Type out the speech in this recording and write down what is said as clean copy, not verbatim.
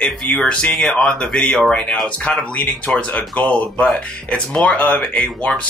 If you are seeing it on the video right now, it's kind of leaning towards a gold, but it's more of a warm